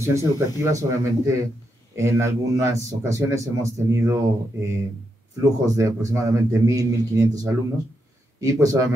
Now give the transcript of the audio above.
Instituciones educativas, obviamente, en algunas ocasiones hemos tenido flujos de aproximadamente 1,000, 1,500 alumnos y pues obviamente.